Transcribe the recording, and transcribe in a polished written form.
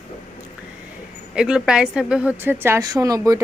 এগুলো প্রাইস থাকবে হচ্ছে 490।